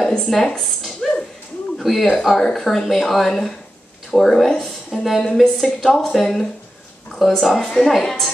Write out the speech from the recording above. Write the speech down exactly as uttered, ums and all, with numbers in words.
Is next, who we are currently on tour with, and then Mystic Dolphin close off the night.